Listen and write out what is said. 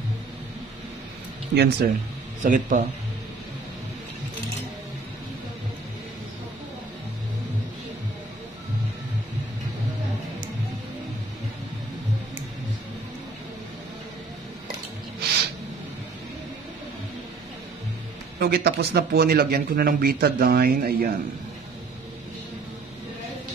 Yan, sir. Sakit pa. Okay, tapos na po. Nilagyan ko na ng betadine. Ayan.